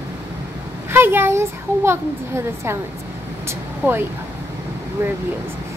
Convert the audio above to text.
Hi guys, welcome to Heather's Talents Toy Reviews.